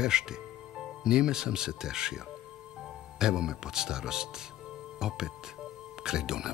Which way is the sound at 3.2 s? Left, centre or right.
Centre.